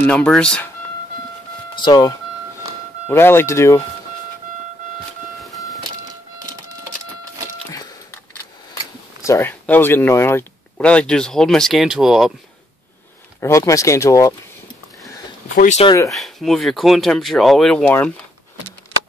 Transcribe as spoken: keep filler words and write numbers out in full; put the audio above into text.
Numbers. So what I like to do, sorry, that was getting annoying. Like, what I like to do is hold my scan tool up, or hook my scan tool up. Before you start it, move your coolant temperature all the way to warm.